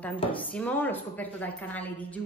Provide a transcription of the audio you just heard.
Tantissimo, l'ho scoperto dal canale di